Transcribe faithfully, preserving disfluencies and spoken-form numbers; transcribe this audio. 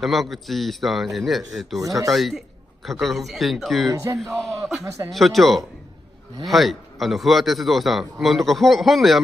山口さんへね、えっと、社会科学研究所長、はい、あの、不破哲三さん、もうなんか本本の山。